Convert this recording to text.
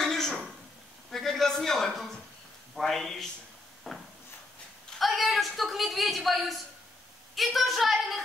Не жук. Ты когда смелая тут боишься. А я, Илюшка, только медведя боюсь. И то жареных.